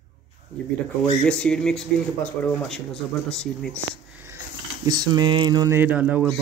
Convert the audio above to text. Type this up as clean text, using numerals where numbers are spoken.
ये भी रखा हुआ है। ये सीड मिक्स भी इनके पास पड़ा हुआ है माशाल्लाह, ज़बरदस्त सीड मिक्स। इसमें इन्होंने डाला हुआ है।